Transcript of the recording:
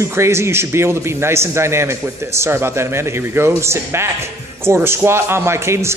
Crazy. You should be able to be nice and dynamic with this. Sorry about that, Amanda. Here we go. Sit back. Quarter squat on my cadence.